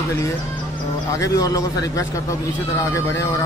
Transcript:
के लिए। तो आगे भी और लोगों से रिक्वेस्ट करता हूँ कि इसी तरह आगे बढ़ें और।